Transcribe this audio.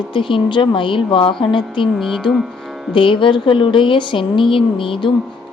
செலுத்துகின்ற மயில் வாகனத்தின் மீதும் தேவர்களுடைய சென்னியின் மீதும்.